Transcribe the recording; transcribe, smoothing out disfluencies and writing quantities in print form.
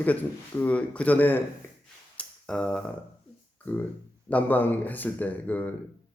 그러니까 그 전에 그 난방 했을 때 그